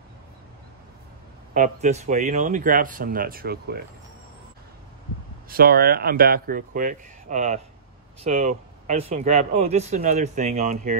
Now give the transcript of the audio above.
Up this way. You know, let me grab some nuts real quick. Sorry, I'm back real quick. So I just want to grab, oh, this is another thing on here.